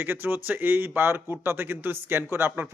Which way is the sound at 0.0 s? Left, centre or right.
Right.